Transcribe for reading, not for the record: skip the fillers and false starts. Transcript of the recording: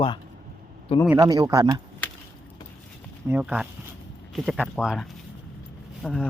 ว่า ตรงนู้นเห็นว่ามีโอกาสนะ มีโอกาส ที่จะกัดกว่านะ เออ